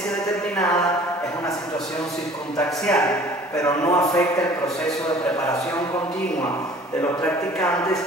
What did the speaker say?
Determinada es una situación circunstancial, pero no afecta el proceso de preparación continua de los practicantes.